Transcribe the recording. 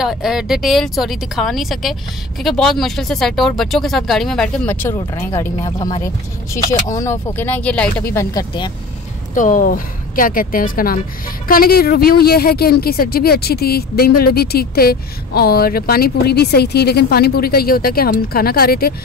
Detail sorry दिखा नहीं सके क्योंकि बहुत मुश्किल से सेट और बच्चों के साथ गाड़ी में बैठ के मच्छर उड़ रहे हैं गाड़ी में। अब हमारे शीशे ऑन ऑफ हो गए ना, ये लाइट अभी बंद करते हैं। तो क्या कहते हैं उसका नाम, खाने की रिव्यू ये है कि इनकी सब्जी भी अच्छी थी, दही भल्ले भी ठीक थे और पानी पूरी भी सही थी। लेकिन पानी पूरी का ये होता है कि हम खाना खा रहे थे।